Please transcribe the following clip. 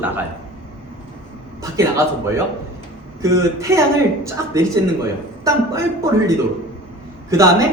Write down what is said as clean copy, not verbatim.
나가요. 밖에 나가서 뭐예요? 그 태양을 쫙 내리쬐는 거예요. 땀 뻘뻘 흘리도록. 그 다음에.